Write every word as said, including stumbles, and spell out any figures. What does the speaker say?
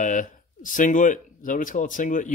Uh, singlet, is that what it's called? Singlet?